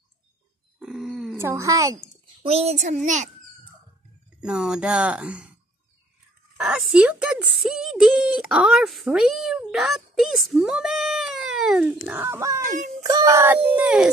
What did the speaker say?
So hard. We need some net. No, as you can see, they are free at this moment. Oh my goodness.